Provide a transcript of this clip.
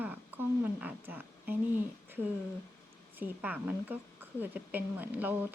กล้องมันอาจจะไอ้นี่คือสีปากมันก็คือจะเป็นเหมือนเรา